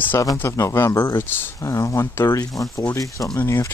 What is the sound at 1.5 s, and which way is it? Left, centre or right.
Speech, left.